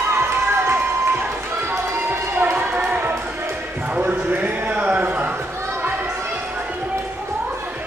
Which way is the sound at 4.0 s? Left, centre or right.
Right.